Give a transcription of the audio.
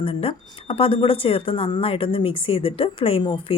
അപ്പോൾ അതും കൂടെ ചേർത്ത് നന്നായിട്ടൊന്ന് മിക്സ് ചെയ്തിട്ട് ഫ്ലെയിം ഓഫ്.